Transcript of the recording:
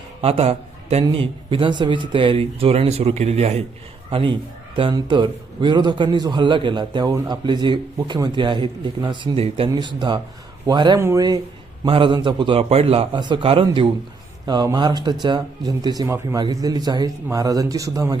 आता त्यांनी विधानसभेची तयारी जोराने सुरू केलेली आहे आणि त्यानंतर विरोधकांनी जो हल्ला केला त्यावरून आपले जे मुख्यमंत्री आहेत एकनाथ शिंदे त्यांनीसुद्धा वाऱ्यामुळे महाराजांचा पुतळा पडला असं कारण देऊन महाराष्ट्राच्या जनतेची माफी मागितलेलीच आहे, महाराजांची सुद्धा मागितली.